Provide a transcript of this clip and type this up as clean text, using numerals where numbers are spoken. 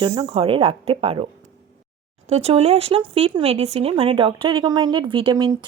জন্য ঘরে রাখতে পারো। তো চলে আসলাম ফিফথ মেডিসিনে, মানে doctor recommended vitamin.